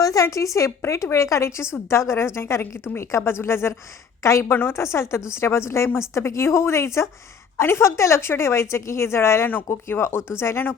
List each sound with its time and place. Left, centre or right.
0.0 s a woman's voice: left
4.5 s a woman's voice: left
4.8 s speech: left